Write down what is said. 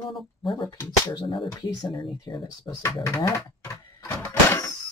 Little rubber piece. There's another piece underneath here that's supposed to go to that.